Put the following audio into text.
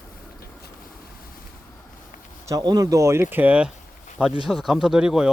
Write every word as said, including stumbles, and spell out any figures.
자, 오늘도 이렇게 봐주셔서 감사드리고요.